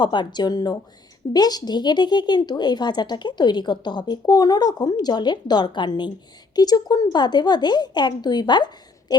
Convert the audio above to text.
হবার জন্য। বেশ ঢেকে ঢেকে কিন্তু এই ভাজাটাকে তৈরি করতে হবে, কোনো রকম জলের দরকার নেই। কিছুক্ষণ বাদে বাদে এক দুইবার।